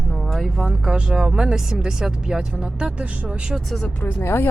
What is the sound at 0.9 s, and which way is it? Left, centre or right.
A woman's voice, centre.